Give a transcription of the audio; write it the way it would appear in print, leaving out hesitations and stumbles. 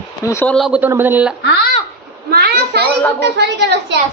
હું સોર લાગુ તમને બધાને લીલા? હા, મારા 40 રૂપિયા ચોરી ગયેલો છે.